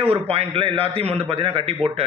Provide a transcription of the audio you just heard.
ஒரு பாயிண்ட்ல எல்லாத்தையும் வந்து பார்த்தீங்கன்னா கட்டி போட்டார்.